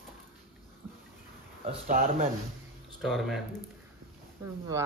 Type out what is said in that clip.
Starman. Starman.